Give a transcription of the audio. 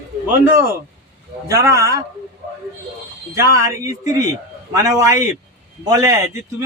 বন্ধু, যার স্ত্রী মানে ওয়াইফ বলে যে তুমি।